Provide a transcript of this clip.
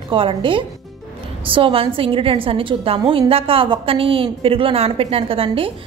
పెట్టుకోవాలండి. So once ingredients అన్నీ చూద్దాము. ఇందాక ఒక్కని పెరుగులో నానబెట్టినాను కదండి.